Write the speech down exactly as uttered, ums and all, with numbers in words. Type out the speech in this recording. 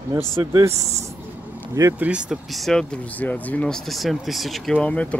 Mercedes Е триста пятьдесят, друзья, девяносто семь тысяч километров.